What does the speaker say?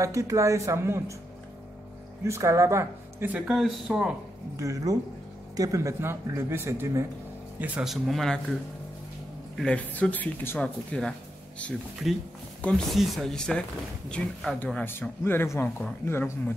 Quitte là et ça monte jusqu'à là-bas. Et c'est quand elle sort de l'eau qu'elle peut maintenant lever ses deux mains. Et c'est à ce moment-là que les autres filles qui sont à côté là se plient comme s'il s'agissait d'une adoration. Vous allez voir encore, nous allons vous montrer.